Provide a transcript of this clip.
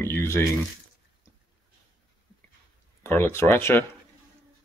Using garlic sriracha.